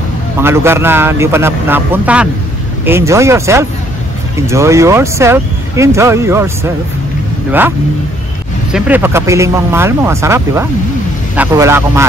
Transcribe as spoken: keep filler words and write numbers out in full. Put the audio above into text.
Mga lugar na hindi pa nap- napuntahan. Enjoy yourself. Enjoy yourself. Enjoy yourself. Di ba? Siyempre, pagkapiling mo ang mahal mo, masarap, di ba? Mm. Ako wala akong mahal.